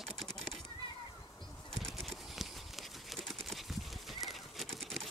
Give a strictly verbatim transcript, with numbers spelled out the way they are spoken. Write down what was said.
(no speech)